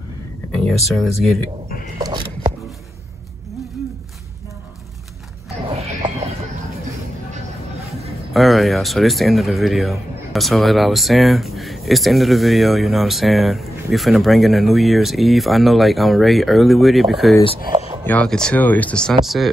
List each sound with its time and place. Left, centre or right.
0.7 s speech: centre
2.0 s a sound: centre
5.7 s music: right
8.3 s speech: centre